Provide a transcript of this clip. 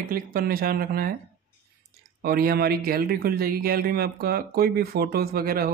Click पर निशान रखना है और ये हमारी गैलरी खुल जाएगी। गैलरी में आपका कोई भी फ़ोटोज़ वगैरह हो।